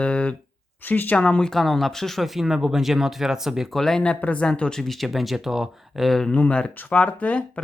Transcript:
przyjścia na mój kanał na przyszłe filmy, bo będziemy otwierać sobie kolejne prezenty. Oczywiście będzie to numer czwarty.